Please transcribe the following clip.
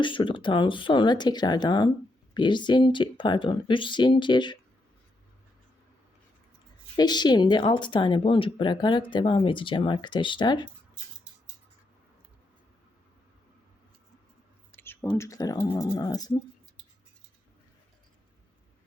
Oluşturduktan sonra tekrardan bir zincir, pardon 3 zincir ve şimdi 6 tane boncuk bırakarak devam edeceğim arkadaşlar. Şu boncukları almam lazım.